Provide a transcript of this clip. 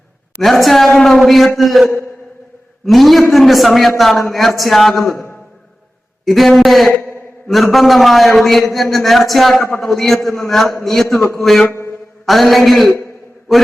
നേർച്ചയാകുന്ന ഉദിയത്ത് നീയത്തിന്റെ സമയത്താണ് നേർച്ചയാകുന്നത്. ഇതെന്റെ നിർബന്ധമായ ഉദിയ, ഇതെന്റെ നേർച്ചയാക്കപ്പെട്ട ഉദിയത്ത് എന്ന് നീയത്ത് വെക്കുകയോ അതല്ലെങ്കിൽ ഒരു